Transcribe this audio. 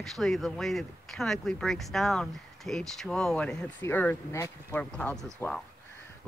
Actually, the way that it chemically breaks down to H2O when it hits the earth, and that can form clouds as well.